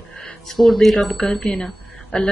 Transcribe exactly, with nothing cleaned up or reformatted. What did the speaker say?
सपुर्द रब कर के ना। अल्लाह।